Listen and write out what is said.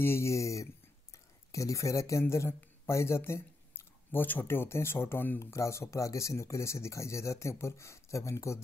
ये कैलीफेरा के अंदर पाए जाते हैं, बहुत छोटे होते हैं, short on grass ऊपर आगे से नुकीले से दिखाई जाते हैं ऊपर जब इनको।